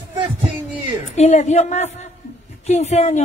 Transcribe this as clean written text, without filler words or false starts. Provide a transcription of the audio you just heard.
15 years. Y le dio más 15 años.